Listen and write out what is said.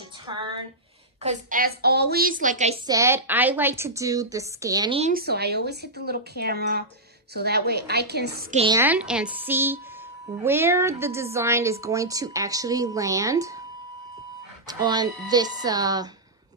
Turn, because as always, like I said, I like to do the scanning, so I always hit the little camera so that way I can scan and see where the design is going to actually land on this.